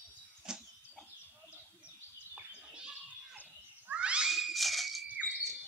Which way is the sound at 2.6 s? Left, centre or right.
Centre.